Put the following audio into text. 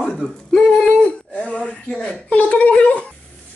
Não é não. É lógico que é. A lata morreu.